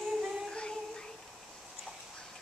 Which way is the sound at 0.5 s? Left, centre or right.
Centre.